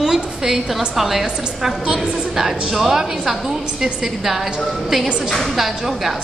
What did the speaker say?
Muito feita nas palestras para todas as idades, jovens, adultos, terceira idade, tem essa dificuldade de orgasmo.